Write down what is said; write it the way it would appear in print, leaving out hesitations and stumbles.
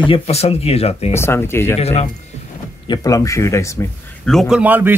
ये पसंद किए जाते हैं, पसंद किए जाते हैं। ये प्लम शेड है, इसमें लोकल माल।